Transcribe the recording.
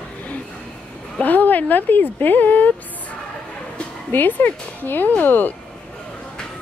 Oh, I love these bibs. These are cute.